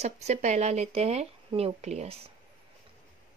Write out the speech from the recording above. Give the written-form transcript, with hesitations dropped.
सबसे पहला लेते हैं न्यूक्लियस।